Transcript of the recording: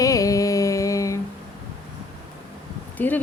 திரு.